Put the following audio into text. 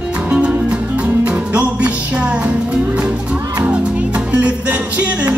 Don't be shy. Lift that chin and